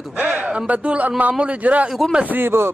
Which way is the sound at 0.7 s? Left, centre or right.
Right.